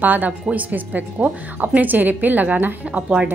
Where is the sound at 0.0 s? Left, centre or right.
Right.